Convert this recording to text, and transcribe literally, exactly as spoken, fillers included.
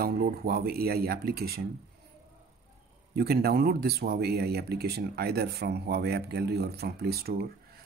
Download Huawei A I application. You can download this Huawei A I application either from Huawei App Gallery or from Play Store.